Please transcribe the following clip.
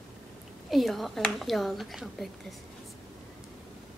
Y'all, look how big this is.